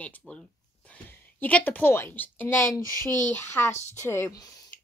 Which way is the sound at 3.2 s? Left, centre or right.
Left.